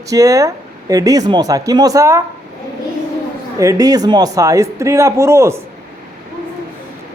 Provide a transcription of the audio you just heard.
হচ্ছে এডিস মশা। কি মশা? এডিস মশা। স্ত্রী না পুরুষ?